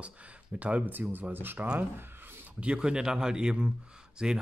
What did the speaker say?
Metall bzw. Stahl. Und hier könnt ihr dann halt eben sehen,